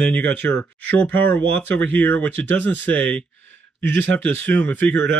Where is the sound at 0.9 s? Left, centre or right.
Left.